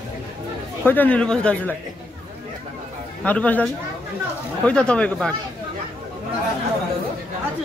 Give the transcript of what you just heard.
खोइ त नि रूपेश दाजुलाई। रूपेश दाजु खोइ त तपाईँको बाघ।